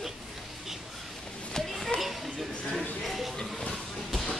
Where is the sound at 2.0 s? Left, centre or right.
Centre.